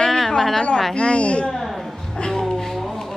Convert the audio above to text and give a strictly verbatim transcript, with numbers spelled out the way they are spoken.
มาแล้วถ่ายให้